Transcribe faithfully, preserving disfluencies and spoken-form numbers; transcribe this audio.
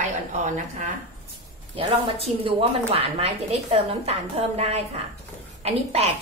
อ่อนๆนะคะ เดี๋ยวลองมาชิมดูว่ามันหวานไหมจะได้เติมน้ำตาลเพิ่มได้ค่ะ อันนี้แปด